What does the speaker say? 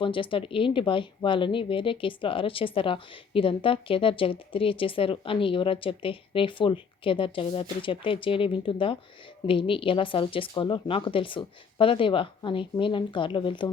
Phone చేస్తాడు. ఏంటి bye, వాళ్ళని వేరే కేసులో అరెస్ట్ చేస్తారా? ఇదంతా కేదార్ జగదాత్రి చేశారు అని యువరాజ్ చెప్తే, రే ఫుల్, కేదార్ జగదాత్రి చెప్తే జేడీ వింటుందా? దీన్ని ఎలా సాల్వ్ చేసుకోవాలో నాకు తెలుసు, పదదేవా అని మీనన్ కారులో వెళ్తూ.